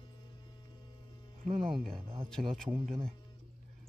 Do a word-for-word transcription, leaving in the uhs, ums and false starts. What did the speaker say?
흘러나온 게 아니라 제가 조금 전에.